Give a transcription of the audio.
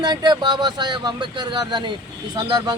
అంటే బాబాసాహెబ్ అంబేద్కర్ గారిదని ఈ సందర్భంగా.